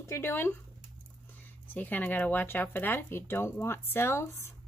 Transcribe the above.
You're doing. So you kind of got to watch out for that if you don't want cells.